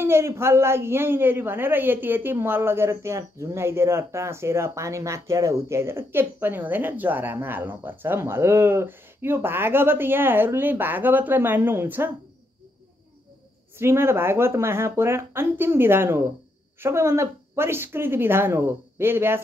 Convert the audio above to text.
यहीँनिर फल लागि यहीँनिर भनेर यति यति मल लगेर त्यहाँ झुन्डाइदिएर टाँसेर पानी माथिबाट हुत्याइदिएर के पनि हुँदैन, जरामा हाल्नुपर्छ मल। यो भागवत यहाँहरूले भागवतलाई मान्नुहुन्छ? श्रीमद् भागवत महापुराण अन्तिम विधान हो, सबैभन्दा परिष्कृत विधान हो। वेदव्यास।